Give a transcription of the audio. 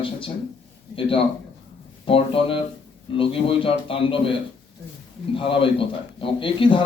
এসেছেন। এটা পল্টনের লগি বৈঠার তাণ্ডবের ধারাবাহিকতায় এবং একই।